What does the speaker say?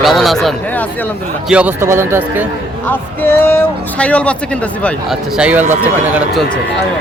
কেমন আছেন? হ্যাঁ, আছি আলহামদুলিল্লাহ। কি অবস্থা বলেন তো আজকে? আজকে সাইওয়াল বাচ্চা কিনতেছি ভাই। আচ্ছা, শাহিওয়াল বাচ্চা কেনাকাটা চলছে।